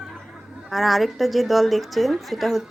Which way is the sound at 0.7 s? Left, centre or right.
Centre.